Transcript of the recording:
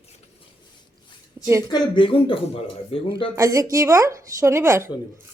শীতকালে বেগুনটা খুব ভালো হয়, বেগুনটা। আজকে কি বার? শনিবার। শনিবার।